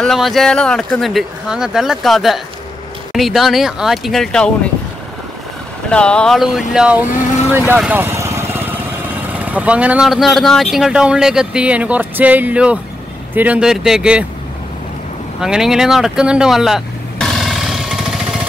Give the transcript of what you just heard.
നല്ല മജയില നടക്കുന്നുണ്ട്. അങ്ങനത്തെ കഥ. ഇതാണ് ആറ്റിങ്ങൽ ടൗണ്. ആളുമില്ല ഒന്നുമില്ല കേട്ടോ. അപ്പൊ അങ്ങനെ നടന്ന് നടന്ന് ആറ്റിങ്ങൽ ടൗണിലേക്ക് എത്തി. എനിക്ക് കുറച്ചേ ഇല്ലു തിരുവനന്തപുരത്തേക്ക്. അങ്ങനെ ഇങ്ങനെ നടക്കുന്നുണ്ട് നല്ല.